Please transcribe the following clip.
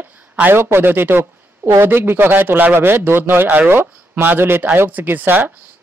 আয়ুষ পদ্ধতিটোক অধিক বিকশাই তোলাৰ বাবে দুধনৈ আৰু মাজুলীত আয়ুষ চিকিৎসা।